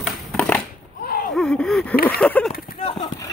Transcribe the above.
No.